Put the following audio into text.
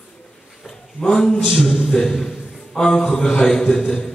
まんじゅうってあんこが入ってて。